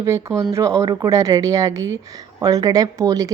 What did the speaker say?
ಬೇಕು ಅಂದರು ಅವರು ಕೂಡ ರೆಡಿಯಾಗಿ ಒಳಗಡೆ ಪೂಲಿಗೆ.